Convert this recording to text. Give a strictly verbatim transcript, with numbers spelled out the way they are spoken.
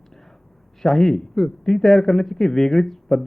शाही हं. ती तयार करण्याची काही वेगळीच पद्धत.